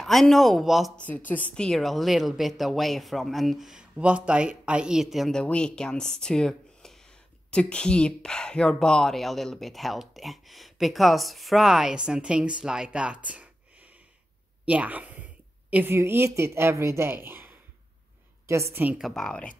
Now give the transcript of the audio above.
I know what to steer a little bit away from and what I eat in the weekends to keep your body a little bit healthy. Because fries and things like that, yeah, if you eat it every day, just think about it.